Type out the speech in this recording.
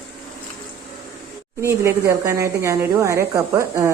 ഇനി ഇതിലേക്ക് ചേർക്കാനായിട്ട് ഞാനൊരു 1/2 കപ്പ്